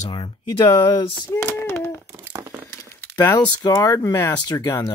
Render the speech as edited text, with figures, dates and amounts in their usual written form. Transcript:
Arm. He does. Yeah. Battlescarred Master Gundam.